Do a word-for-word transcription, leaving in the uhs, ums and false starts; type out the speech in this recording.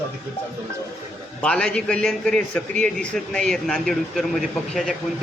अधिकृत चांगलं होईल असं वाटतं मला. बालाजी कल्याणकर हे सक्रिय दिसत नाही आहेत नांदेड उत्तरमध्ये पक्षाच्या कोणत्या.